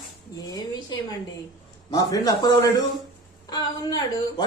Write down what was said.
ఏం విషయం అండి? మా ఫ్రెండ్ అప్పారావు లేడు? ఉన్నాడు.